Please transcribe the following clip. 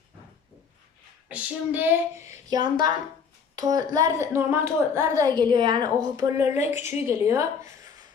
Şimdi yandan tuvaletler, normal tuvaletler de geliyor, yani o hoparlörle küçüğü geliyor.